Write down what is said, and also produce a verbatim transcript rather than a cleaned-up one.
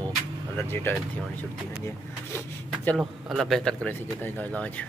Allergy type थी होनी शुरू थी वेंदी है। चलो अल्लाह बेहतर करे सी जितना इलाज।